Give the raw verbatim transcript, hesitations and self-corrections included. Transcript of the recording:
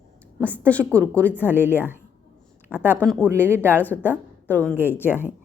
मस्त अशी कुरकुरीत झालेली आहे. आता आपण उरलेली डाळसुद्धा तळून घ्यायची आहे.